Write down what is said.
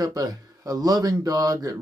Up a loving dog that